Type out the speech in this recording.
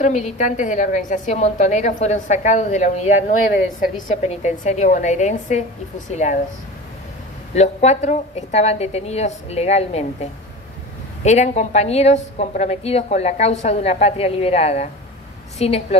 Militantes de la organización Montonero fueron sacados de la unidad 9 del Servicio Penitenciario Bonaerense y fusilados. Los cuatro estaban detenidos legalmente. Eran compañeros comprometidos con la causa de una patria liberada, sin explotación.